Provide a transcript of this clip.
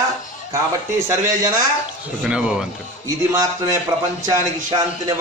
కాబట్టి సర్వే జన సుఖినో భవంతు. ఇది మాత్రమే ప్రపంచానికి శాంతిని.